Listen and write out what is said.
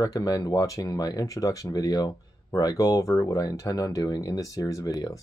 Recommend watching my introduction video where I go over what I intend on doing in this series of videos.